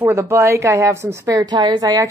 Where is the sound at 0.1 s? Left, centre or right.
Right.